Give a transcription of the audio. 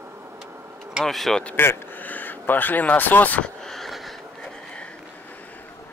Ну все, теперь пошли насос.